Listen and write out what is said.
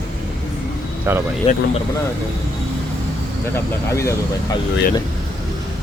ચાલો ભાઈ, એક નંબર બનાવે છે. જકાતનાકા આવી જાજો ભાઈ, ખાવી હોય એને.